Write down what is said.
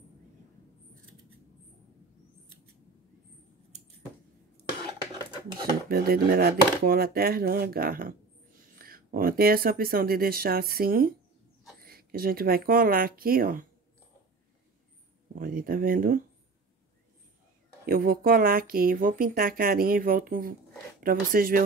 Gente, meu dedo melado de cola até as lãs agarra. Ó, tem essa opção de deixar assim, que a gente vai colar aqui, ó. Olha, tá vendo? Eu vou colar aqui, vou pintar a carinha e volto pra vocês verem.